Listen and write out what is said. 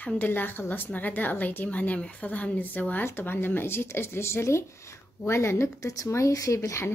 الحمد لله خلصنا غدا، الله يديمها نعمة ويحفظها من الزوال. طبعا لما اجيت أجلي الجلي ولا نقطة مي في بالحنفية.